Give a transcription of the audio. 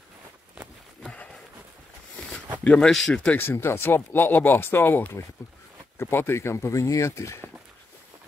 Ja mežs ir, teiksim, tāds labā stāvoklī, ka patīkam pa viņu iet ir.